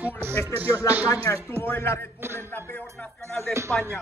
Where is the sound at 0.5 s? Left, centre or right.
Right.